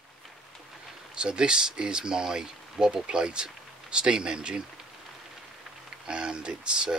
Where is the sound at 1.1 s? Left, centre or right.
Right.